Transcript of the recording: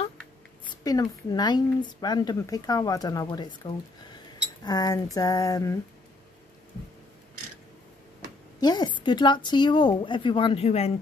Spin of names, random picker, I don't know what it's called. And yes, good luck to you all, everyone who entered.